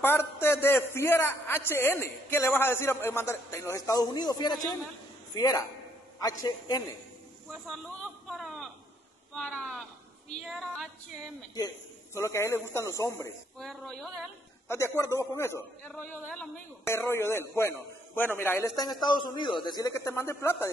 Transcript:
Parte de Fiera HN. ¿Qué le vas a decir a mandar en los Estados Unidos, Fiera HN? Fiera HN. Pues saludos para Fiera HM. Solo que a él le gustan los hombres. Pues el rollo de él. ¿Estás de acuerdo vos con eso? El rollo de él, amigo. El rollo de él. Bueno, mira, él está en Estados Unidos. Decirle que te mande plata.